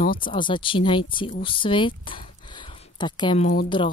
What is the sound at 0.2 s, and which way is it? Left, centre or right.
Speech, centre.